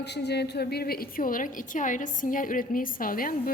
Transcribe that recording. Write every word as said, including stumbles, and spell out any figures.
Function Generator bir ve iki olarak iki ayrı sinyal üretmeyi sağlayan.